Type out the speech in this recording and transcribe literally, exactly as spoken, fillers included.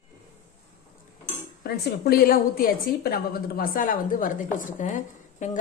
Friends, இப்போ புளியெல்லாம் ஊற்றியாச்சு. இப்போ நம்ம வந்துட்டு மசாலா வந்து வறுத்துட்டு வச்சுருக்கேன். வெங்காயம்.